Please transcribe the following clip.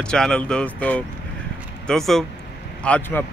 Channel. दोस्तों आज मैं